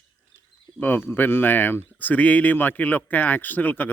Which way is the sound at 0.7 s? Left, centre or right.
Left.